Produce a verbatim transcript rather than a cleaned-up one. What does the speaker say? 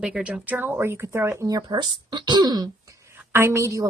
Bigger junk journal, or you could throw it in your purse. I made you a